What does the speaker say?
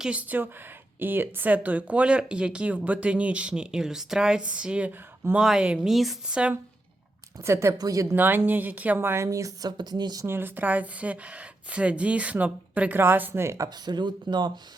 І це той колір, який в ботанічній ілюстрації має місце. Це те поєднання, яке має місце в ботанічній ілюстрації. Це дійсно прекрасний, абсолютно.